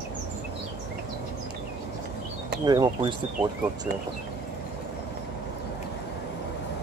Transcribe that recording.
Gremo po isti poti kot včeraj.